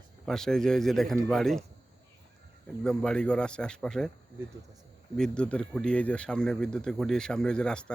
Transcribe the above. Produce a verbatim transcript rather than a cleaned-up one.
পাশে এই যে এই যে দেখেন বাড়ি, একদম বাড়িঘর আছে আশপাশে, বিদ্যুৎ আছে, বিদ্যুতের খুঁটি, এই যে সামনে বিদ্যুতের খুঁটি, সামনে যে রাস্তা।